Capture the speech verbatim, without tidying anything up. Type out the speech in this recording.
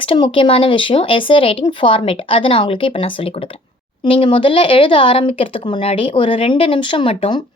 Next முக்கியமான விஷயம் S A writing format. அதை நான் உங்களுக்கு இப்போ நான் சொல்லிக் கொடுக்குறேன். நீங்கள் முதல்ல எழுத ஆரம்பிக்கிறதுக்கு முன்னாடி ஒரு ரெண்டு நிமிஷம் மட்டும்.